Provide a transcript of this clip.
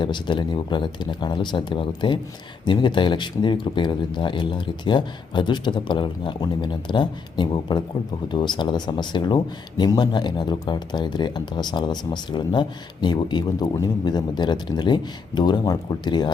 ವಿದ್ಯಾಭ್ಯಾಸದಲ್ಲಿ ನೀವು ಪ್ರಗತಿಯನ್ನು ಕಾಣಲು ಸಾಧ್ಯವಾಗುತ್ತೆ. ನಿಮಗೆ ತಾಯಿ ಲಕ್ಷ್ಮೀದೇವಿ ಕೃಪೆ ಇರೋದ್ರಿಂದ ಎಲ್ಲ ರೀತಿಯ ಅದೃಷ್ಟದ ಫಲಗಳನ್ನು ಹುಣ್ಣಿಮೆ ನಂತರ ನೀವು ಪಡೆದುಕೊಳ್ಬಹುದು. ಸಾಲದ ಸಮಸ್ಯೆಗಳು ನಿಮ್ಮನ್ನು ಏನಾದರೂ ಕಾಡ್ತಾ ಇದ್ದರೆ ಅಂತಹ ಸಾಲದ ಸಮಸ್ಯೆಗಳನ್ನು ನೀವು ಈ ಒಂದು ಹುಣ್ಣಿಮೆ ಮುಗಿದ ಮಧ್ಯರಾತ್ರಿಯಿಂದಲೇ ದೂರ ಮಾಡ್ಕೊಳ್ತೀರಿ.